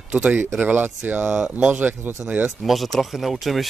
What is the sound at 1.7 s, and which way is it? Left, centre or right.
Speech, right.